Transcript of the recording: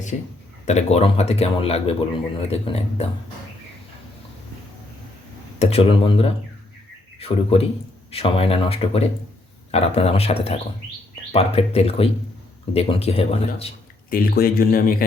তাহলে গরম ভাতে কেমন লাগবে বলুন বন্ধুরা, দেখুন একদম। তা চলুন বন্ধুরা শুরু করি, সময় না নষ্ট করে, আর আপনারা আমার সাথে থাকুন। পারফেক্ট তেলকই দেখুন কীভাবে বানাচ্ছি। তেলকইয়ের জন্য আমি এখানে।